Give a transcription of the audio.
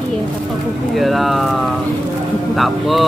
Ya, tapak kuku. Yalah. Tak apa.